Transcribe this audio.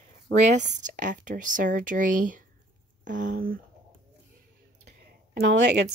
Rest after surgery, and all that good